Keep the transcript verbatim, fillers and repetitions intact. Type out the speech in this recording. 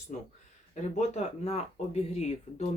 Сну. Робота на обігрів до.